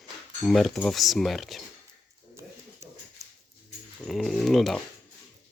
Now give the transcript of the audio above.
Мертва в смерть. Ну да.